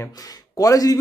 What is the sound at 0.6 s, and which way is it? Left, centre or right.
Speech, left.